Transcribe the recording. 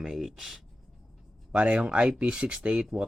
Parehong IP68.